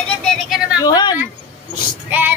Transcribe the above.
Diri ka na Johan!